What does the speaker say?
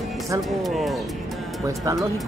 Es algo pues tan lógico.